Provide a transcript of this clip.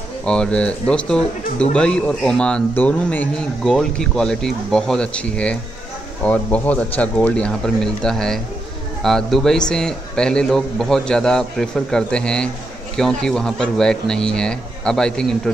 और दोस्तों, दुबई और ओमान दोनों में ही गोल्ड की क्वालिटी बहुत अच्छी है और बहुत अच्छा गोल्ड यहाँ पर मिलता है। दुबई से पहले लोग बहुत ज़्यादा प्रेफर करते हैं क्योंकि वहाँ पर वैट नहीं है। अब I think.